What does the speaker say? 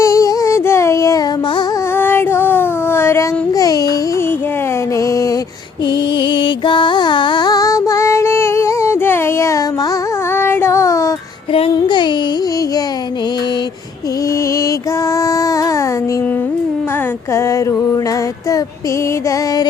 ದಯ ಮಾಡೋ ರಂಗಯ್ಯನೇ, ಈಗ ಮಳೆಯ ದಯ ಮಾಡೋ ರಂಗಯ್ಯನೇ, ಈಗ ನಿಮ್ಮ ಕರುಣ ತಪ್ಪಿದರೆ.